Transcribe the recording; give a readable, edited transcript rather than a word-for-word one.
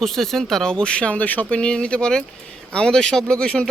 খুঁজতেছেন তারা অবশ্যই আমাদের শপে নিয়ে নিতে পারেন। আমাদের সব লোকেশনটা।